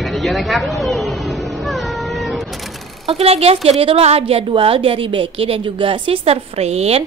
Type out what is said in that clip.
กันเยอะๆนะครับ Oke lah guys, jadi itulah jadwal dari Becky dan juga Sister Friend.